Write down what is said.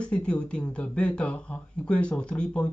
Substituting the beta equation 3.